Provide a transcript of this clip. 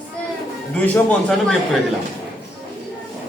255 বিয়োগ করে দিলাম।